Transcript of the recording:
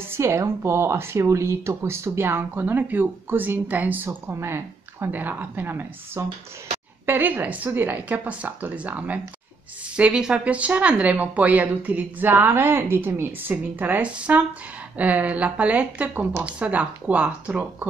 Si è un po' affievolito questo bianco, non è più così intenso come quando era appena messo. Per il resto direi che ha passato l'esame. Se vi fa piacere andremo poi ad utilizzare, ditemi se vi interessa, la palette composta da 4